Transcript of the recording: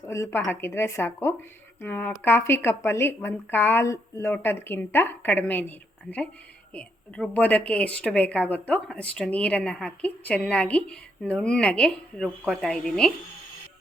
ಸ್ವಲ್ಪ ಹಾಕಿದರೆ ಸಾಕು. ಕಾಫಿ ಕಪ್ಪಲ್ಲಿ ಒಂದು ಕಾಲು ಲೋಟದಕ್ಕಿಂತ ಕಡಿಮೆ ನೀರು, ಅಂದರೆ ರುಬ್ಬೋದಕ್ಕೆ ಎಷ್ಟು ಬೇಕಾಗುತ್ತೋ ಅಷ್ಟು ನೀರನ್ನು ಹಾಕಿ ಚೆನ್ನಾಗಿ ನುಣ್ಣಗೆ ರುಬ್ಕೋತಾ ಇದ್ದೀನಿ.